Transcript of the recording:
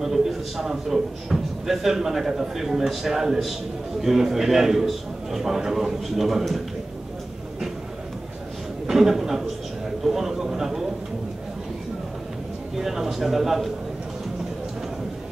Αντιμετωπίζετε σαν ανθρώπους. Δεν θέλουμε να καταφύγουμε σε άλλες Κύριε Ελευθεριάδη, σας παρακαλώ, συντομεύετε. Δεν έχω να προσθέσω κάτι. Το μόνο που έχω να πω είναι να μας καταλάβετε.